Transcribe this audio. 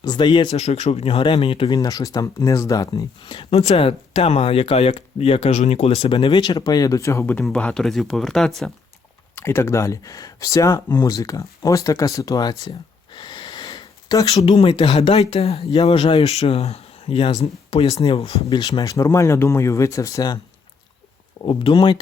Здається, що якщо в нього ремені, то він на щось там не здатний. Ну, це тема, яка, як я кажу, ніколи себе не вичерпає, до цього будемо багато разів повертатися і так далі. Вся музика. Ось така ситуація. Так що думайте, гадайте. Я вважаю, що я пояснив більш-менш нормально. Думаю, ви це все обдумайте.